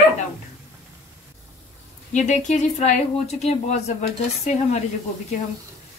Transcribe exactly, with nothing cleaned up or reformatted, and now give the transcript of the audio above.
Out. ये देखिए जी, fry हो चुके हैं बहुत ज़बरदस्त से हमारे जो गोभी के हम।